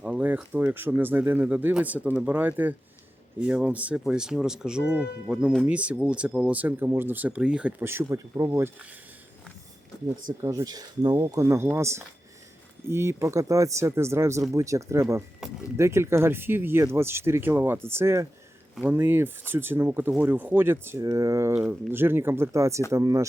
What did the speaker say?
Але хто, якщо не знайде, не додивиться, то набирайте. І я вам все поясню, розкажу. В одному місці, вулиця Павла Усенка, можна все приїхати, пощупати, попробувати. Як це кажуть, на око, на глаз. І покататися, тест-драйв зробити як треба. Декілька гольфів є 24 кВт. Це вони в цю цінову категорію входять. Жирні комплектації там на